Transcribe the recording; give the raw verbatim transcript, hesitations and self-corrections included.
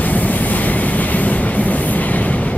(no speech)